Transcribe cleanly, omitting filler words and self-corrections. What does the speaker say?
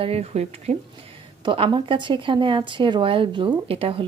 Whipped cream. তো আমার কাছে এখানে আছে রয়্যাল ব্লু, এটা হলো।